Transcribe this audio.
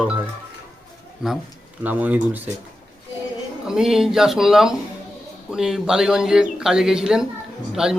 ভাই। নাম? নাম মহিদুল শেখ। আমি যা শুনলাম, উনি বালিগঞ্জে কাজে গিয়েছিলেন।